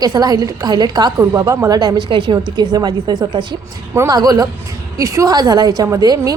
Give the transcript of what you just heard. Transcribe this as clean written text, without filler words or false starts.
केसाला highlight highlight का करू बाबा, मला डॅमेज करायची नव्हती केस माझी स्वतःची, म्हणून मागवलं. इश्यू हा झाला याच्यामध्ये, मी.